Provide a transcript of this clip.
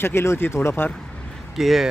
केली होती थोडंफार की.